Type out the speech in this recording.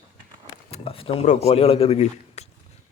கஷ்டம் ப்ரோ கோழி வளர்க்கறதுக்கு.